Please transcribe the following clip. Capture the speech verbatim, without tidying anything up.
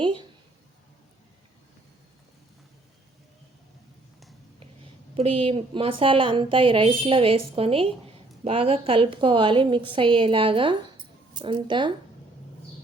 ఇప్పుడు ఈ మసాలా అంతా ఈ రైస్లో వేసుకొని బాగా కలుపుకోవాలి, మిక్స్ అయ్యేలాగా అంతా.